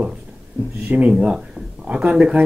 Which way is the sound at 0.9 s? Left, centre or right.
Centre.